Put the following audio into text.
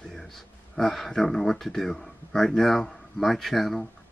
Is. I don't know what to do. Right now, my channel.